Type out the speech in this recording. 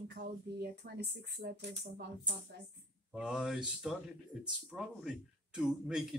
Called the 26 letters of alphabet. I started, it's probably to make it.